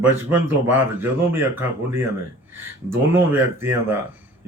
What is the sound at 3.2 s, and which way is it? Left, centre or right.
Speech, centre.